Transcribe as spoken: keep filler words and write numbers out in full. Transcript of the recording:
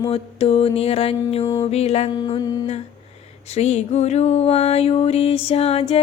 ഒത്തു നിറഞ്ഞു വിളങ്ങുന്ന ശ്രീ ഗുരുവായൂരീശാ.